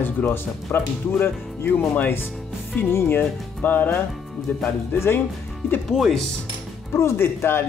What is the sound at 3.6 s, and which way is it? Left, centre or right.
Speech, left.